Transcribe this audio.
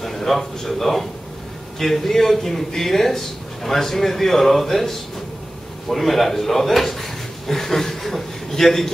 Νερό, αυτούς εδώ, και δύο κινητήρες μαζί με δύο ρόδες, πολύ μεγάλες ρόδες, για την